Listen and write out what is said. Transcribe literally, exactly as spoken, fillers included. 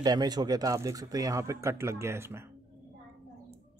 Damage हो गया था। आप देख सकते हैं यहाँ पे कट लग गया है इसमें।